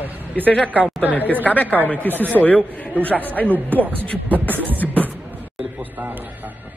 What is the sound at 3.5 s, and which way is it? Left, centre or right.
Speech, right.